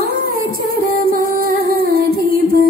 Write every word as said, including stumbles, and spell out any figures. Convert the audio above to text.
चरमाधिप।